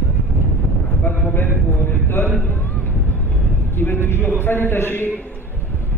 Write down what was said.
Pas de problème pour Elton, qui va être toujours très détaché.